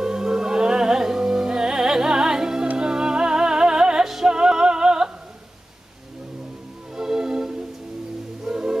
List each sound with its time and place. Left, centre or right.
0.0 s music: centre
7.0 s music: centre